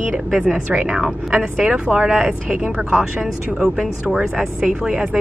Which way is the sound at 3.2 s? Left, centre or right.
Centre.